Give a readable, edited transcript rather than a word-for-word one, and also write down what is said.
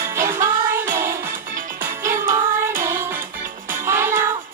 Good morning. Good morning. Hello.